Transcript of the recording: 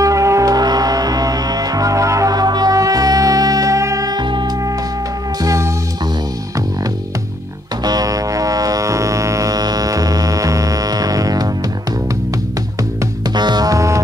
(no speech)